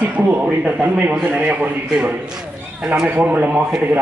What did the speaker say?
அப்படின்ற தன்மை வந்து நிறையா குறைஞ்சிக்கிட்டே வருது. எல்லாமே ஃபோன் பண்ண மார்க்கெட்டுக்கு.